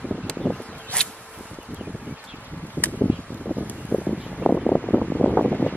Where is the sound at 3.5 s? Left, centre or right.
Left.